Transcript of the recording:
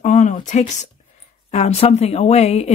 on or takes something away.